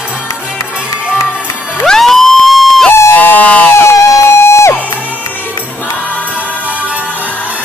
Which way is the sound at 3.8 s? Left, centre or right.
Left.